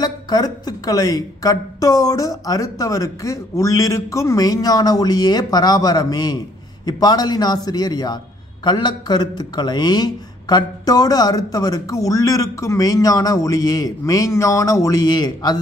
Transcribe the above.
கருத்துக்களை கட்டோடு அறுத்தவருக்கு உள்ளிருக்கும் மெய்ஞான ஒளியே பராபரமே. இப்பாடலின் ஆசிரியர் யார்? கள்ளக்கருத்துக்களை கட்டோடு அறுத்தவருக்கு உள்ளிருக்கும் மெய்ஞான ஒளியே, மெய்ஞான ஒளியே.